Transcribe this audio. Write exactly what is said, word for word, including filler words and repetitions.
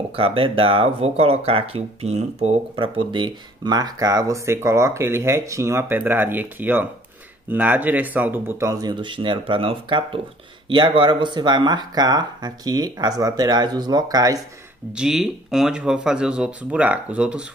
O cabedal, vou colocar aqui o pino um pouco para poder marcar. Você coloca ele retinho, a pedraria aqui, ó, na direção do botãozinho do chinelo para não ficar torto. E agora você vai marcar aqui as laterais, os locais de onde vou fazer os outros buracos, os outros.